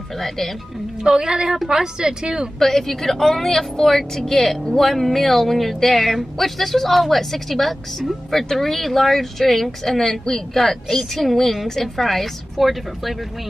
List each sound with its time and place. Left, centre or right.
1.0 s a woman's voice: right
2.6 s speech: centre